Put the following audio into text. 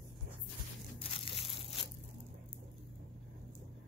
(no speech)